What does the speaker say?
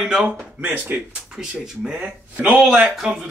Know, Manscaped. Appreciate you, man. And all that comes with